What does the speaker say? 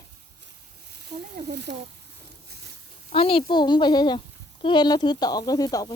เขาเล่นอย่างฝนตก อันนี้ปู่มึงไปใช่ไหม คือเห็นเราถือตอก เราถือตอกไป